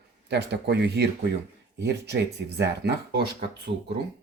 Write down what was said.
Теж такою гіркою гірчиці в зернах, ложка цукру.